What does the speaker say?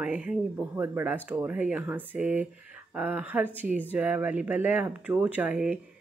आए हैं। ये बहुत बड़ा स्टोर है, यहाँ से हर चीज़ जो है अवेलेबल है, आप जो चाहे।